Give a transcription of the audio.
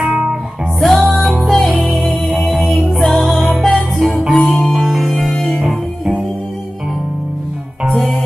Some things are meant to be.